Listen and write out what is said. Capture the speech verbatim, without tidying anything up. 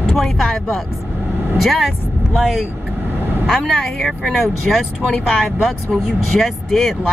twenty-five bucks. Just like, I'm not here for no just twenty-five bucks when you just did like.